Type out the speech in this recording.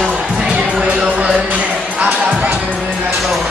Take it way lower than that. I got profit when I go.